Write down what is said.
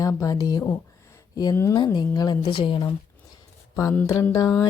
ബദീഉ എന്ന് നിങ്ങൾ എന്ത് ചെയ്യണം? 12,000.